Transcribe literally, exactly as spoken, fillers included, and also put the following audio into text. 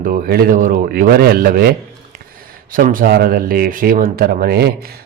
ಹೇಳಿದವರು ಇವರೇ ಅಲ್ಲವೇ? ಸಂಸಾರದಲ್ಲಿ ಶ್ರೀಮಂತರ ಮನೆ.